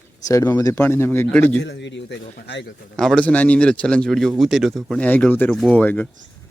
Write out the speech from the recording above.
સાઈડમાં બધી પાણીને એમાં કંઈક ગળી ગયું. વિડીયો ઉતાર્યો પણ આગળ થોડો. આપણે છે ને આની અંદર ચેલેન્જ વિડીયો ઉતાર્યો હતો, પણ એ આગળ ઉતાર્યો, બહુ આગળ.